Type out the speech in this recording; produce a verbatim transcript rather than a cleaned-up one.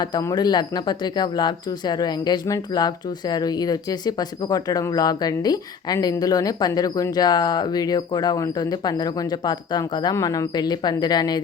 మా తమ్ముడు లగ్నపత్రిక వ్లాగ్ చూశారు, ఎంగేజ్మెంట్ వ్లాగ్ చూశారు. ఇది వచ్చేసి పసుపు కొట్టడం వ్లాగ్ అండి. అండ్ ఇందులోనే పందిరి గుంజ వీడియో కూడా ఉంటుంది. పందిరి గుంజ పాతుతాం కదా మనం పెళ్లి పందిరి అనేది.